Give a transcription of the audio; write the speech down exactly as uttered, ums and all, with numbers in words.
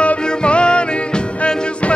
Of your money and just